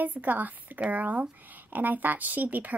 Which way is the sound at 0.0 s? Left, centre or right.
Right.